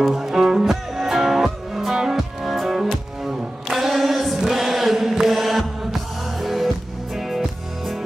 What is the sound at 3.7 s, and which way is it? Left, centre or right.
Chant, centre.